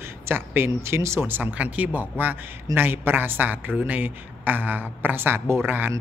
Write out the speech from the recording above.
จะเป็นชิ้นส่วนสำคัญที่บอกว่าในปราสาทหรือใน ปราสาทโบราณ